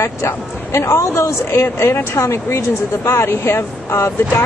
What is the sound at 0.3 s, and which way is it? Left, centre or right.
A woman's voice, left.